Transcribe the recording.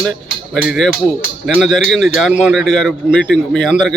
మరి రేపు నిన్న జరిగింది జగన్మోహన్ రెడ్డి గారి మీటింగ్ మీ అందరికీ.